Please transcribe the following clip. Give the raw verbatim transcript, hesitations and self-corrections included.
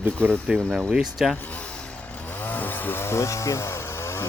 Декоративне листя. Ось листочки.